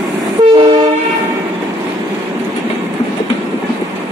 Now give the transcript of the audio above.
(no speech)